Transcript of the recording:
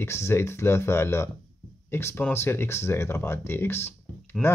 X زائد 3 على exponentielle x زائد 4 dx.